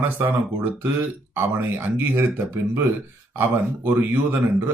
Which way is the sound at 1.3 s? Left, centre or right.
Right.